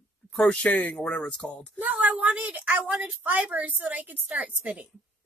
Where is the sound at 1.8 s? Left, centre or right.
Right.